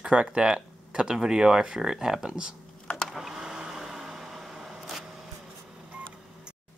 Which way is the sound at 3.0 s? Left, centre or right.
Centre.